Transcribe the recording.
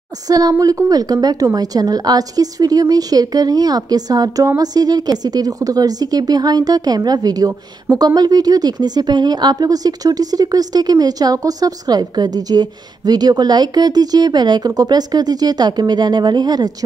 अस्सलाम वालेकुम, welcome back to my channel। आज की इस वीडियो में शेयर कर रहे हैं आपके साथ ड्रामा सीरियल कैसी तेरी खुदगर्जी के behind the camera video. मुकम्मल वीडियो देखने से पहले आप लोगों से एक छोटी सी रिक्वेस्ट है कि मेरे चैनल को सब्सक्राइब कर दीजिए, वीडियो को लाइक कर दीजिए, बेल आइकन को प्रेस कर दीजिए ताकि मेरे आने वाले हर अच्छे।